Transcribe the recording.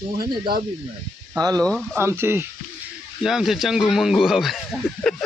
તું હે ને દાબી માર. હાલો, આમથી આમથી ચંગુ મંગુ આવે.